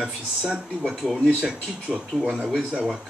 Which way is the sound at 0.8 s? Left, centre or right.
Centre.